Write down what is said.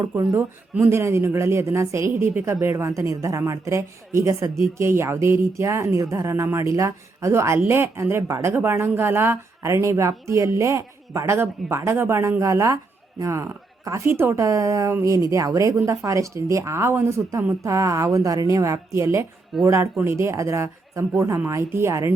ನೋಡಿಕೊಂಡು ಮುಂದಿನ ದಿನಗಳಲ್ಲಿ ಅದನ್ನು ಸೆರೆ ಹಿಡಿಬೇಕಾ ಬೇಡವಾ ಅಂತ ನಿರ್ಧಾರ ಮಾಡ್ತಾರೆ. ಈಗ ಸದ್ಯಕ್ಕೆ ಯಾವುದೇ ರೀತಿಯ ನಿರ್ಧಾರನ ಮಾಡಿಲ್ಲ. ಅದು ಅಲ್ಲೇ ಅಂದರೆ ಬಾಡಗ ಬಾಣಂಗಾಲ ಅರಣ್ಯ ವ್ಯಾಪ್ತಿಯಲ್ಲೇ ಬಾಡಗ ಬಾಣಂಗಾಲ ಕಾಫಿ ತೋಟ ಏನಿದೆ, ಅವರೇಗುಂದ ಫಾರೆಸ್ಟ್ ಏನಿದೆ, ಆ ಒಂದು ಸುತ್ತಮುತ್ತ ಆ ಒಂದು ಅರಣ್ಯ ವ್ಯಾಪ್ತಿಯಲ್ಲೇ ಓಡಾಡ್ಕೊಂಡಿದೆ. ಅದರ ಸಂಪೂರ್ಣ ಮಾಹಿತಿ ಅರಣ್ಯ.